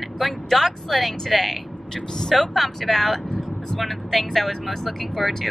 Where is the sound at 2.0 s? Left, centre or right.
Centre.